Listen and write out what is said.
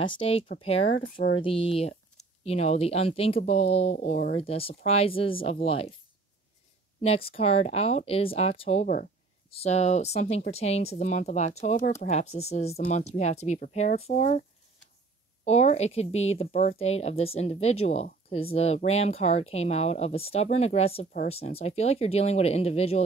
Nest egg prepared for the, you know, the unthinkable or the surprises of life. Next card out is October. So something pertaining to the month of October. Perhaps this is the month you have to be prepared for. Or it could be the birth date of this individual, because the Ram card came out of a stubborn, aggressive person. So I feel like you're dealing with an individual.